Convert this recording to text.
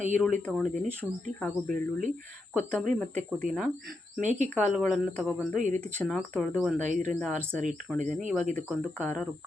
ಈರುಳ್ಳಿ ತೊಗೊಂಡಿದ್ದೀನಿ, ಶುಂಠಿ ಹಾಗೂ ಬೆಳ್ಳುಳ್ಳಿ, ಕೊತ್ತಂಬರಿ ಮತ್ತು ಪುದೀನ. ಮೇಕೆ ಕಾಲುಗಳನ್ನು ತೊಗೊಬಂದು ಈ ರೀತಿ ಚೆನ್ನಾಗಿ ತೊಳೆದು ಒಂದು 5ರಿಂದ 6 ಸರಿ ಇಟ್ಕೊಂಡಿದ್ದೀನಿ. ಇವಾಗ ಇದಕ್ಕೊಂದು ಖಾರ.